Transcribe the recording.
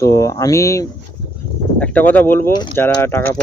তো আমি একটা কথা বলবো, যারা টাকা।